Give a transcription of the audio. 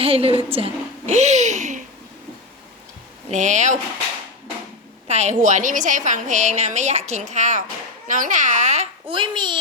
รู้ใจ แล้ว ใส่หัวนี่ไม่ใช่ฟังเพลงนะ ไม่อยากกินข้าว น้องถาอุ้ยหมี